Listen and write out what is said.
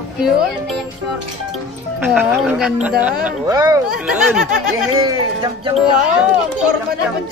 Yun. Wow, ang ganda. Wow! Yehey! Jump, jump, Wow, ang forma na.